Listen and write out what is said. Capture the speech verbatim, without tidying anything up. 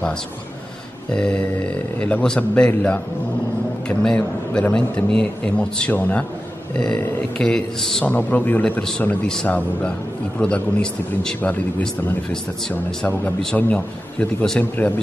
Pasqua. Eh, e la cosa bella che a me veramente mi emoziona eh, è che sono proprio le persone di Savoca i protagonisti principali di questa manifestazione. Savoca ha bisogno, io dico sempre, ha bisogno